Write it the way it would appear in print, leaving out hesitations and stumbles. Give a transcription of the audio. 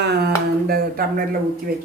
இந்த டம்ளரில் ஊற்றி வைக்க.